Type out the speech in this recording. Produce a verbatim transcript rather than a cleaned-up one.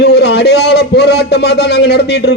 ஒரு அடையாள போராட்டமா தான் நாங்க நடத்திட்டு இருக்கோம்.